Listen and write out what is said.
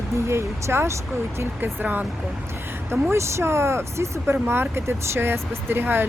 Однією чашкою тільки зранку. Тому що всі супермаркети, що я спостерігаю,